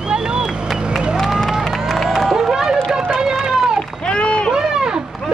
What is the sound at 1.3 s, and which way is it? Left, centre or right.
Run, right.